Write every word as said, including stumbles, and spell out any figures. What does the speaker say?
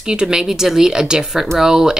You to maybe delete a different row.